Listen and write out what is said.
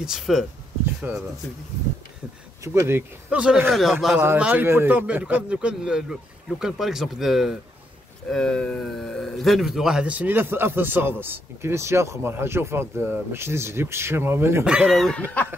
Yetteffer. Yetteffer. Ttugad-ik. Ur ẓriɣ ara, wallah, pourtant, lukan, par exemple, d anebdu, ahat ass-nni ad t-nesseɣḍes. Nekkini sya xedmeɣ lḥaǧa, ufiɣ-d mačči d izli akk, ssekcameɣ iman-iw gar-awen.